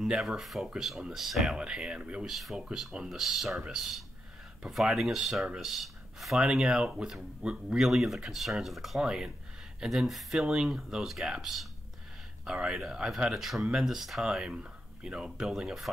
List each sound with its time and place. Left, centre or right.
0.0 s speech: centre
2.2 s speech: centre
6.4 s speech: centre
12.4 s speech: centre
14.2 s speech: centre